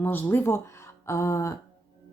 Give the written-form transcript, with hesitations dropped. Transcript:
Можливо.